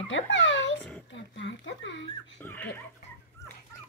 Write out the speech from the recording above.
Mais. Até mais.